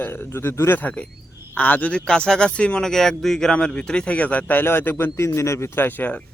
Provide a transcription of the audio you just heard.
যদি দূরে থাকে। আর যদি কাছাকাছি মনে করেন 1-2 গ্রামের ভিতরেই থেকে যায়, তাইলে হয় দেখবেন 3 দিনের ভিতরে এসে।